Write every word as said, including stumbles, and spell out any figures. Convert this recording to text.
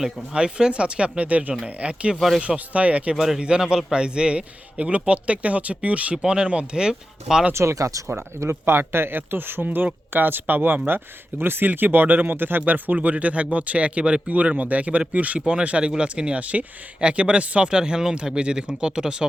আলাইকুম। Hi friends, আজকে আপনাদের জন্য একেবারে সস্তায়, একেবারে রিজনেবল প্রাইসে এগুলো প্রত্যেকটা হচ্ছে পিওর শিপনের মধ্যে পাড়াচল কাজ করা। এগুলো পাড়টা এত সুন্দর কাজ পাবো আমরা। এগুলো সিল্কি বর্ডারের মধ্যে থাকবে আর ফুল বডিতে থাকবে হচ্ছে একেবারে পিওরের মধ্যে, একেবারে পিওর শিপনের শাড়িগুলো আজকে নিয়ে আসি। একেবারে সফট আর হ্যান্ডলুম থাকবে। যে দেখুন কতটা সফট।